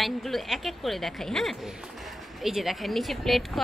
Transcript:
লাইনগুলো এক এক করে দেখাই। হ্যাঁ, এই যে দেখেন নিচে প্লেট।